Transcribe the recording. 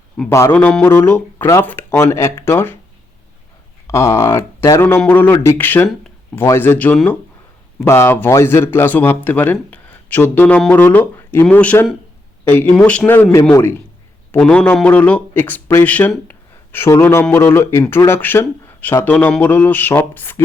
12 নম্বর হলো craft on actor, আর 13 নম্বর হলো diction, ভয়েসের জন্য বা ভয়েসের ক্লাসও ভাবতে পারেন। 14 নম্বর হলো ইমোশনাল মেমোরি। 15 নম্বর হলো এক্সপ্রেশন। 16 নম্বর হলো ইন্ট্রোডাকশন। 17 নম্বর হলো সফট স্কিল।